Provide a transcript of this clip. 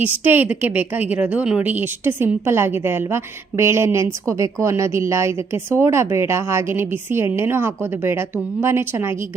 ಇಷ್ಟೇ ಇದಕ್ಕೆ ಬೇಕಾಗಿರೋದು. ನೋಡಿ, ಎಷ್ಟು ಸಿಂಪಲ್ ಆಗಿದೆ ಅಲ್ವಾ? ಬೇಳೆ ನೆನೆಸ್ಕೋಬೇಕು ಅನ್ನೋದಿಲ್ಲ, ಇದಕ್ಕೆ ಸೋಡಾ ಬೇಡ, ಹಾಗೆಯೇ ಬಿಸಿ ಎಣ್ಣೆನೂ ಹಾಕೋದು ಬೇಡ. ತುಂಬಾ ಚೆನ್ನಾಗಿ.